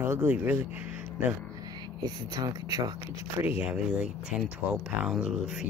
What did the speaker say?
Ugly, really. No, it's a Tonka truck. It's pretty heavy, like 10, 12 pounds with a few.